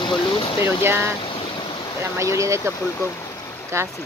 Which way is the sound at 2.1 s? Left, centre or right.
Right.